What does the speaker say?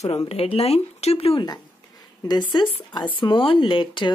From red line to blue line. This is a small letter.